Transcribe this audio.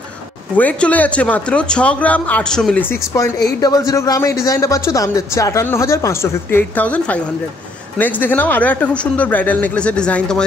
Wait চলে যাচ্ছে মাত্র 6 গ্রাম 800 মিলি, 6.800 গ্রামে এই ডিজাইনটা পাচ্ছ। দাম যাচ্ছে 58,500, 58,500। নেক্সট দেখে নাও আরও একটা খুব সুন্দর ব্রাইডাল নেকলেসের ডিজাইন তোমাদের।